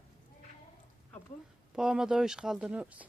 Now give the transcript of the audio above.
Abu. Babama da o iş kaldı ne olsun.